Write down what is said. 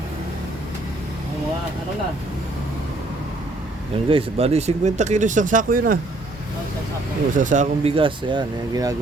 Mga ano na. Yan guys, bali 50 kilos ang sako yun ah. Sa sako. Oh, sa sakong bigas. Yan, yan ginagawa.